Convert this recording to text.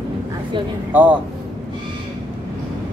Hasilnya. Oh.